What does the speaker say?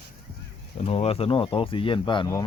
เพิ่นฮู้ว่าสโนว์ตกสิเย็นปานบ่